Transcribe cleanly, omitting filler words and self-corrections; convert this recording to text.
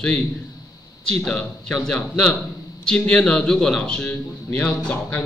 所以记得像这样。那今天呢，如果老师你要找看。